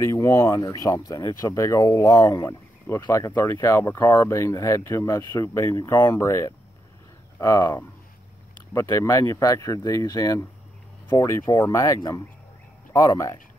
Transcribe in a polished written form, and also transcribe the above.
31 or something. It's a big old long one. Looks like a 30 caliber carbine that had too much soup, beans, and cornbread. But they manufactured these in 44 Magnum Automatch.